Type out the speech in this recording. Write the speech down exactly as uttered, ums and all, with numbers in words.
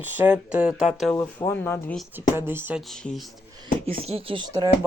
Планшет е, та телефон на двісті п'ятдесят шість. І скільки ж треба?